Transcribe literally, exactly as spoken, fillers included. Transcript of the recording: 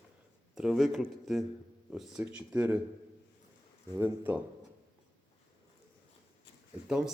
Треба викрутити ось цих чотири гвинта. І там.